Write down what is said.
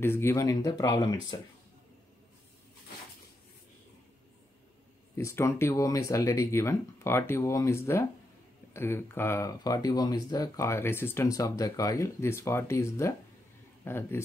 It is given in the problem itself. This 20 ohm is already given. 40 ohm is the resistance of the coil. This 40 is the